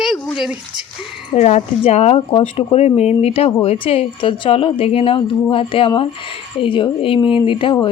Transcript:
গুঁজে দিচ্ছে। রাতে যা কষ্ট করে মেহেন্দিটা হয়েছে, তো চলো দেখে নাও দু হাতে আমার এই যে এই মেহেন্দিটা।